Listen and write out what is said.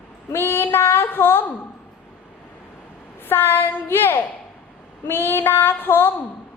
มีนาคม 3月 มีนาคม。